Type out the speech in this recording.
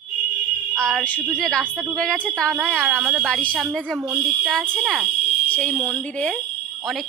আর শুধু যে রাস্তা ডুবে গেছে তা নয়, আর আমাদের বাড়ির সামনে যে মন্দিরটা আছে না, সেই মন্দিরের অনেক।